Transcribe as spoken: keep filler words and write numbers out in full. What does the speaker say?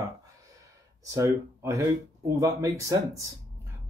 So I hope all that makes sense.